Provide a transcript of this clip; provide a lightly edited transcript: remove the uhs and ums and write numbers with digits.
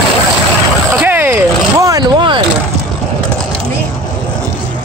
Okay, 1-1.